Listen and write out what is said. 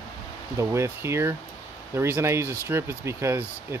The width here. The reason I use a strip is because